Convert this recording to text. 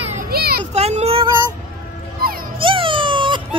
Yeah. Fun, Mora? Yeah.